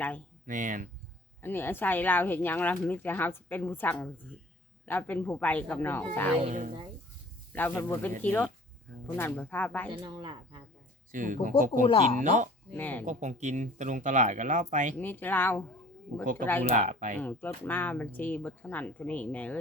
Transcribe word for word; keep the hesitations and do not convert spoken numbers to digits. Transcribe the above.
แม่น อันนี้อาศัยเราเห็นหยังเรามีแต่เฮาสิเป็นผู้สั่งเราเป็นผู้ไปกับน้องสาว เราเป็นบ่เป็นขี่รถผู้นั้นบ่พาไป แต่น้องหล่าพาไป ซื้อของกบของกินเนาะ แม่น กบของกินตะลงตลาดก็เล่าไป มีแต่เรา ผู้กบกับผู้หล่าไป อืมจดมาบัญชีบทเท่านั้นเท่านี้แม่เอ้ย.